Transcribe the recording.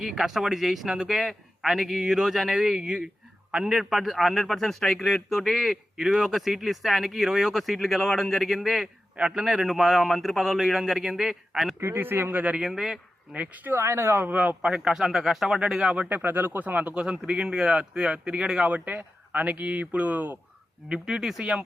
కష్టపడి చేసినందుకే ఆయనకి ఈ రోజు అనేది 100% స్ట్రైక్ రేట్ తోటి 21 సీట్లు ఇస్తే ఆయనకి 21 సీట్లు గెలవడం జరిగింది. అట్లనే 2 మంత్రి పదవులు ఇవ్వడం జరిగింది. ఆయన డిప్యూటీ సీఎంగా జరిగింది. నెక్స్ట్ ఆయన అంత కష్టపడ్డాడు కాబట్టి, ప్రజల కోసం అంతకోసం తిరిగాడు కాబట్టి ఆయనకి ఇప్పుడు డిప్యూటీ సీఎం.